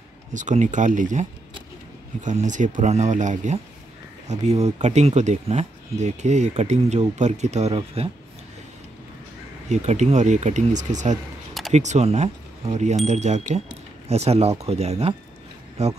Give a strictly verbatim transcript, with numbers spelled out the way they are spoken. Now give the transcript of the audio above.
इसको निकाल लीजिए। निकालने से ये पुराना वाला आ गया। अभी वो कटिंग को देखना है। देखिए ये कटिंग जो ऊपर की तरफ है, ये कटिंग और ये कटिंग इसके साथ फिक्स होना है और ये अंदर जाके ऐसा लॉक हो जाएगा। लॉक।